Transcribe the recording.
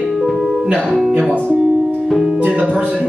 No, it wasn't. Did the person who